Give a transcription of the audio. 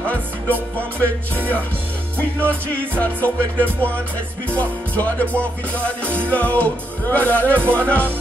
And sit down from bench in ya. We no Jesus, so when them want test we for draw them want fi draw the killer out. Rather them wanna.